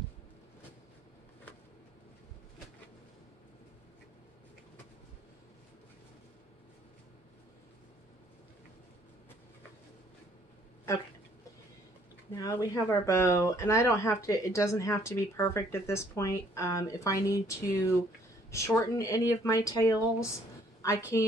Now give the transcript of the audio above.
Okay, now we have our bow, and I don't have to, it doesn't have to be perfect at this point. If I need to shorten any of my tails, I can.